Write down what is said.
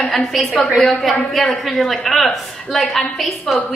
On Facebook, we all get, yeah, the cringe, you're like, ugh. Like on Facebook,